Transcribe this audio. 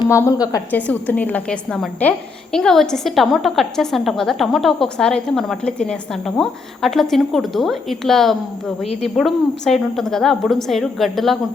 మామూలుగా కట్ చేసి ఉత్తు నీళ్ళకి వేసినామంటే. ఇంకా వచ్చేసి టమోటా కట్ చేసి అంటాం కదా, టమోటా ఒక్కొక్కసారి అయితే మనం అట్లే తినేస్తుంటాము. అట్లా తినకూడదు. ఇట్లా ఇది బుడుం సైడ్ ఉంటుంది కదా, ఆ బుడుం సైడు గడ్డలాగా.